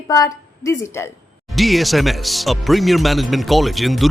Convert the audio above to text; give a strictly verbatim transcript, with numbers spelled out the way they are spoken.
Digital. D S M S, a premier management college in Durga.